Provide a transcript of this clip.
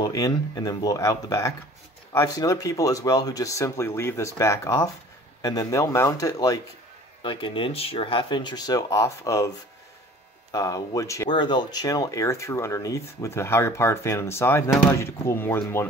Blow in and then blow out the back. I've seen other people as well who just simply leave this back off, and then they'll mount it like an inch or half inch or so off of wood channel, where they'll channel air through underneath with a higher powered fan on the side, and that allows you to cool more than one